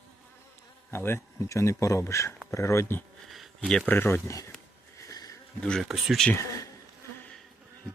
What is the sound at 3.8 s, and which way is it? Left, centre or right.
Speech, left.